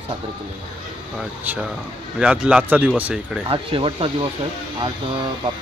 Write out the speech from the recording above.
साजरे केले जाते. अच्छा, म्हणजे आज लास्टचा दिवस आहे इकडे. आज शेवटचा दिवस आहे. आज.